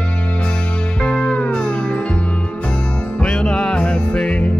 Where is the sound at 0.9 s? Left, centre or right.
Centre.